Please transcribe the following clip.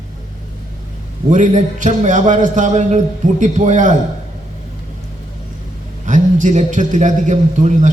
1 ലക്ഷം വ്യാപാര സ്ഥാപനങ്ങൾ പൂട്ടിപ്പോയാൽ 5 ലക്ഷത്തിലധികം തൊഴിൽ.